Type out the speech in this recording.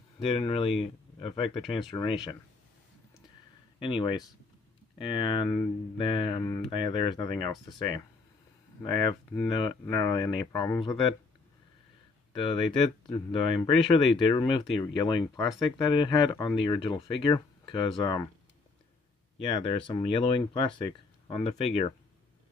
Didn't really affect the transformation. Anyways, and then there's nothing else to say. I have not really any problems with it. Though I'm pretty sure they did remove the yellowing plastic that it had on the original figure, because, yeah, there's some yellowing plastic on the figure.